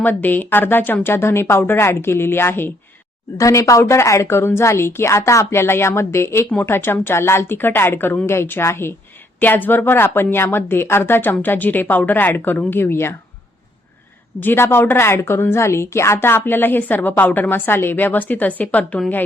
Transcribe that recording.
मध्ये अर्धा चमचा धने पावडर ॲड केलेली आहे. धने पावडर ॲड करून झाली की आता आपल्याला यामध्ये एक मोठा चमचा लाल तिखट ॲड करून घ्यायचे आहे. त्याचबरोबर आपण यामध्ये अर्धा चमचा जिरे पावडर ॲड करून घेऊया. जिरा पावडर ॲड करून झाली की आता आपल्याला हे सर्व पावडर मसाले व्यवस्थित असे परतून घ्यायचे.